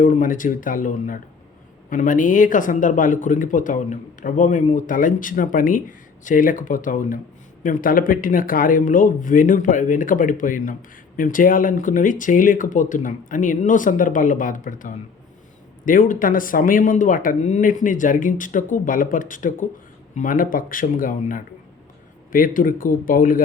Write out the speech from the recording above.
దేవుడు మన జీవితాల్లో ఉన్నాడు. మనం అనేక సందర్భాలు కృంగిపోతూ ఉన్నాం. ప్రభు, మేము తలంచిన పని చేయలేకపోతూ ఉన్నాం. మేము తలపెట్టిన కార్యంలో వెనుకబడిపోయి ఉన్నాం. మేము చేయాలనుకున్నవి చేయలేకపోతున్నాం అని ఎన్నో సందర్భాల్లో బాధపడుతూ ఉన్నాం. దేవుడు తన సమయమందు వాటన్నిటినీ జరిగించుటకు, బలపరచుటకు మన పక్షముగా ఉన్నాడు. పేతురుకు పౌలుగా.